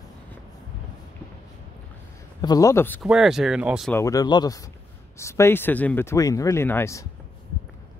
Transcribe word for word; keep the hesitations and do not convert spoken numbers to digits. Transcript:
Have a lot of squares here in Oslo with a lot of spaces in between. Really nice.